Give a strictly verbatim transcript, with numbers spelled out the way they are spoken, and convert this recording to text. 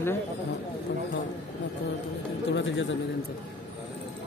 हो, थोडा त्याच्या चालू आहे त्यांचा.